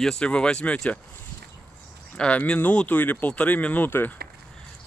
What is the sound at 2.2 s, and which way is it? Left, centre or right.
Speech, left.